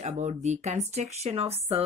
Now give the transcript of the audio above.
About the construction of